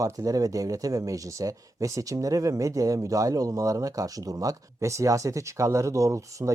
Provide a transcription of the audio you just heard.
Partilere ve devlete ve meclise ve seçimlere ve medyaya müdahale olmalarına karşı durmak ve siyaseti çıkarları doğrultusunda.